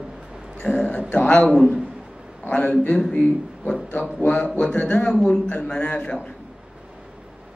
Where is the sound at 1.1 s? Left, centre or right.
Left.